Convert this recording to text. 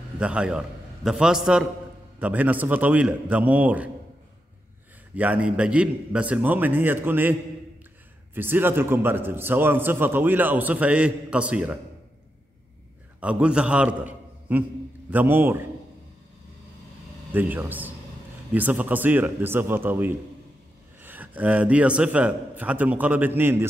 The higher. The faster. طب هنا الصفة طويلة، the more. يعني بجيب، بس المهم ان هي تكون إيه؟ في صيغة ال comparative، سواء صفة طويلة أو صفة إيه؟ قصيرة. أقول the harder، the more dangerous. دي صفة قصيرة، دي صفة طويلة. دي صفة في حالة المقارنة باثنين، دي.